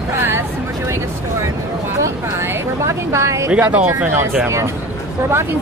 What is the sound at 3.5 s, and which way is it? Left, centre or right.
Speech, centre.